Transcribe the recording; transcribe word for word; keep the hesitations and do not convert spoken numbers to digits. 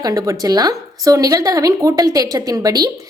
கண்டுபிடிச்சிடலாம். ஸோ நிகழ்தகவின் கூட்டல் தேற்றத்தின்படி.